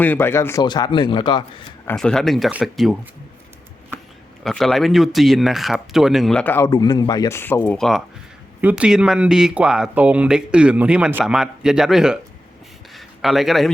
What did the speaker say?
มือไปก็ soul charge หนึ่งแล้วก็ soul charge หนึ่งจาก skill แล้วก็ ride เป็นยูจีนนะครับจั่วหนึ่งแล้วก็เอาดุมหนึ่งใบยัด soul ก็ ยูจีนมันดีกว่าตรง deck อื่นตรงที่มันสามารถยัดยัดไว้เหอะ อะไรก็ได้ที่